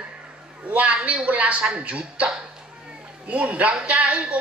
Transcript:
Wani welasan juta. Ngundang kiai kok.